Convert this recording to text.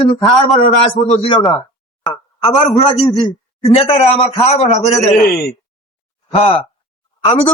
কিন্তু খাওয়ার বাসা আজ পর্যন্ত দিল না। আবার ঘোড়া কিনছি, নেতারা আমার খাওয়ার বাসা করে দেয় না। হ্যাঁ, আমি তো।